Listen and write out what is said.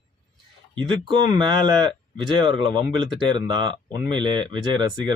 இதுக்கும் மேலே விஜய் அவர்களை வம்பிழுத்துட்டே இருந்தா உண்மையிலே விஜய் ரசிகர்.